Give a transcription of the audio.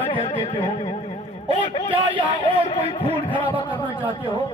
देते हो और क्या यहाँ और कोई खून खराबा करना चाहते हो?